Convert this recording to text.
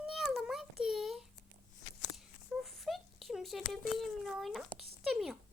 Oynayalım hadi. Of, hiç kimse de benimle oynamak istemiyor.